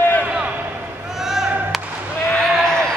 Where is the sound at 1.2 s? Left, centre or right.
Centre.